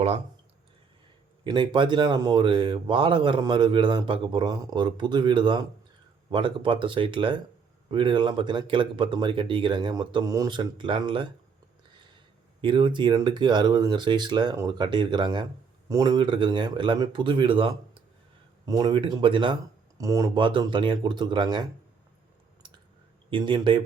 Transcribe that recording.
போகலாம். இன்றைக்கி பார்த்தீங்கன்னா நம்ம ஒரு வாடகை வர்ற மாதிரி ஒரு வீடு தான் பார்க்க போகிறோம். ஒரு புது வீடு தான். வடக்கு பார்த்த சைட்டில் வீடுகள்லாம் பார்த்தீங்கன்னா கிழக்கு பார்த்த மாதிரி கட்டிக்கிறாங்க. மொத்தம் 3 சென்ட் லேண்டில் 22க்கு 60ங்கிற சைஸில் உங்களுக்கு கட்டியிருக்கிறாங்க. 3 வீடு இருக்குதுங்க. எல்லாமே புது வீடு தான். 3 வீட்டுக்கும் பார்த்தீங்கன்னா 3 பாத்ரூம் தனியாக கொடுத்துருக்குறாங்க. Indian type.